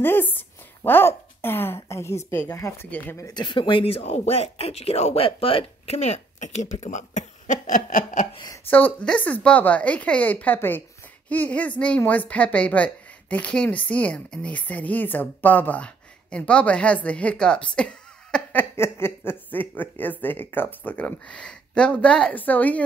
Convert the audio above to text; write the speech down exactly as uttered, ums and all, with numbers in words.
This, well, uh, he's big. I have to get him in a different way, and he's all wet. How'd you get all wet, bud? Come here. I can't pick him up. So this is Bubba, A K A Pepe. He, his name was Pepe, but they came to see him, and they said he's a Bubba. And Bubba has the hiccups. See, he has the hiccups. Look at him. So that, so he